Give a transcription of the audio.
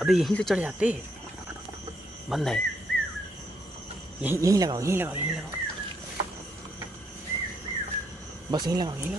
अबे यहीं से चढ़ जाते, बंद है। यहीं लगाओ, यहीं लगाओ, यहीं लगाओ, बस यहीं लगाओ, यहीं लगाओ।